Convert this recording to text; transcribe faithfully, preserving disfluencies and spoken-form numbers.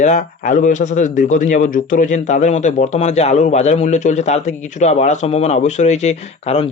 যারা আলু ব্যবসার সাথে দীর্ঘদিন যাবৎ যুক্ত রয়েছেন, তাদের মতে বর্তমানে যে আলুর বাজার মূল্য চলছে তার থেকে কিছুটা বাড়ার সম্ভাবনা অবশ্যই রয়েছে, কারণ।